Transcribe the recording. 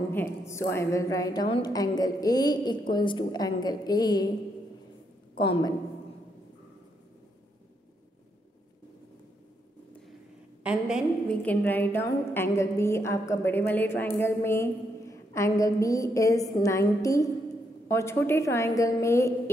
है। So I will write down angle A equals to angle A common, and then we can write down angle B आपका बड़े वाले triangle में angle B is 90 और छोटे triangle में।